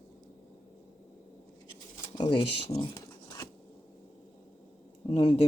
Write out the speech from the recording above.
Лишні.